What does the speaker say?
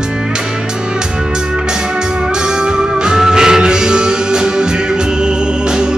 He knew he would.